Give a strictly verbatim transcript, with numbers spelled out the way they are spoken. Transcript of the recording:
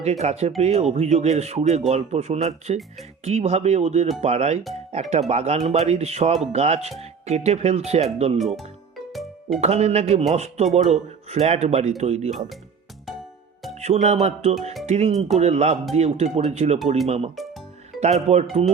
কাছে পেয়ে অভিযোগের সুরে গল্প শোনাচ্ছে কিভাবে ওদের পাড়ায় একটা বাগান বাড়ির সব গাছ কেটে ফেলছে একদল লোক, ওখানে নাকি মস্ত বড় ফ্ল্যাট বাড়ি তৈরি হবে। শোনা মাত্র তিরিং করে লাফ দিয়ে উঠে পড়েছিল পরিমামা। তারপর টুনু।